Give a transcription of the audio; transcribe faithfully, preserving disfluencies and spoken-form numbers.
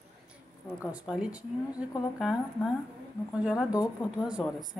Colocar os palitinhos e colocar na, no congelador por duas horas.